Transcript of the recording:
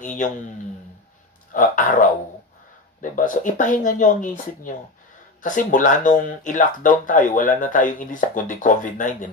Inyong araw. 'Di ba? So ipahinga nyo ang isip nyo. Kasi mula nung i-lockdown tayo, wala na tayong inisip kundi COVID-19.